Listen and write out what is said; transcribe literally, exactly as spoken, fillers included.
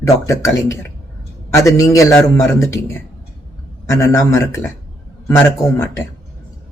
Doctor கலைஞர். அதை நீங்க எல்லாரும் மறந்துட்டீங்க. ஆனா நான் மறக்கல, மறக்கவும் மாட்டேன்.